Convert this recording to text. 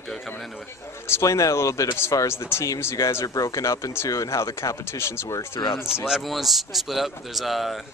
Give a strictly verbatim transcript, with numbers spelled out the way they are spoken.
Good coming into it. Explain that a little bit as far as the teams you guys are broken up into and how the competitions work throughout the season. Well, everyone's split up. There's uh,